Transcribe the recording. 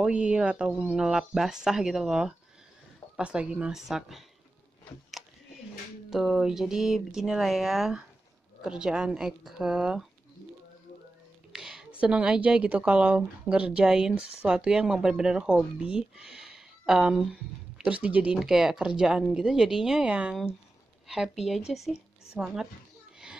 Oil atau ngelap basah gitu loh pas lagi masak. Tuh, jadi beginilah ya kerjaan Eke. Senang aja gitu kalau ngerjain sesuatu yang emang benar-benar hobi, terus dijadiin kayak kerjaan gitu, jadinya yang happy aja sih, semangat.